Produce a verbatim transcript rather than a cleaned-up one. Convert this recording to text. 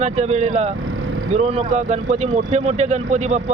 वेळेला मिरवणुका, गणपती, मोठे मोठे गणपती बाप्पा.